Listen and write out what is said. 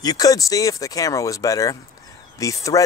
You could see, if the camera was better, the thread.